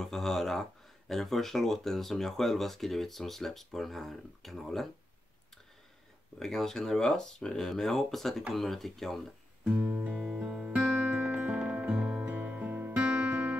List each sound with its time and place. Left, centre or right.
0.0 s speech: centre
6.4 s speech: centre
9.8 s music: right
10.1 s music: centre; by 12.9 s right
13.0 s music: right